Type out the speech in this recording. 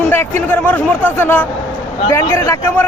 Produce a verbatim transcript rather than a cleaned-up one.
Accident করে মানুষ মরতাছে না, ভ্যান গাড়ি ধাক্কা মারে।